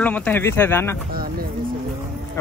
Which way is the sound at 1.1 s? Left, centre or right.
Right.